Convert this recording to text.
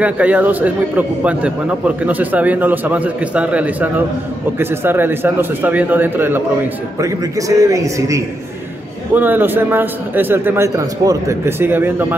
Callados es muy preocupante, bueno, porque no se está viendo los avances que están realizando o que se está realizando, se está viendo dentro de la provincia. Por ejemplo, ¿en qué se debe incidir? Uno de los temas es el tema de transporte, que sigue habiendo más.